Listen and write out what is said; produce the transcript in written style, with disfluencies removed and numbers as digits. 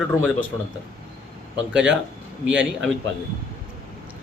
रूममध्ये बसलो नंतर पंकजा, मी आणि अमित पालवे.